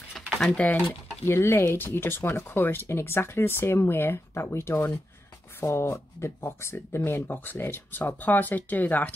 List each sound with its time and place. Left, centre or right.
0.6 s speech: left